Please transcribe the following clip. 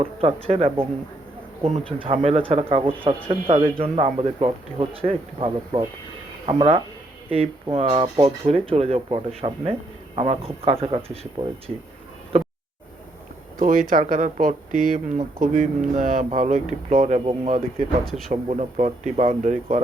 চাচ্ছেন এবং কোনো ঝামেলা ছাড়া কাগজ চাচ্ছেন, তাদের জন্য আমাদের প্লটটি হচ্ছে একটি ভালো প্লট। আমরা এই পথ ধরে চলে যাব প্লটের সামনে। আমরা খুব কাছাকাছি এসে পড়েছি। তো এই 4 কাঠার প্লটটি খুবই ভালো একটি প্লট এবং দেখতে পাচ্ছেন সম্পূর্ণ প্লটটি বাউন্ডারি করা।